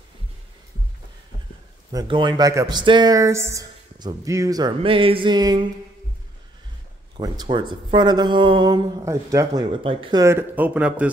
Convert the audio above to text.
Now going back upstairs, the views are amazing. Going towards the front of the home, I definitely, if I could, open up this